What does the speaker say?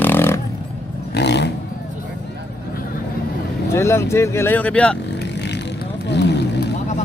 Chill lang, chill. Kay layo kay biya.